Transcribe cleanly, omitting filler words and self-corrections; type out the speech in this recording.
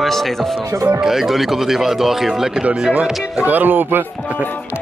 Wedstrijd of zo. Kijk, Donnie komt het even aan doorgeven. Lekker Donnie, jongen. Lekker warm lopen.